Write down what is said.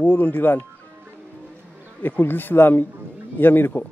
Woolondiraani e ko l'islam yamiri ko.